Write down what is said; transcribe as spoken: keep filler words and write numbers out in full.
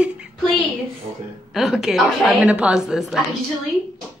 Please. Okay. Okay, okay. I'm gonna pause this then. Actually.